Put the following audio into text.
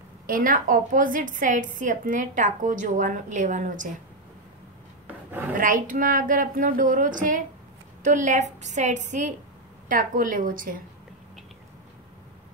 એના ઓપોઝિટ સાઈડથી આપને ટાંકો જોવાનો લેવાનો છે. રાઈટમાં અગર આપનો દોરો છે તો લેફ્ટ સાઈડથી ટાંકો લેવો છે.